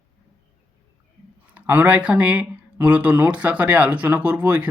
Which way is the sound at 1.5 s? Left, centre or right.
Right.